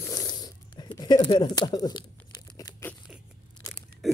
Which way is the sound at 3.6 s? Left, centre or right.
Centre.